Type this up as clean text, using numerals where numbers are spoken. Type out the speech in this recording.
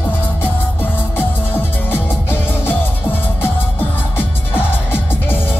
(no speech)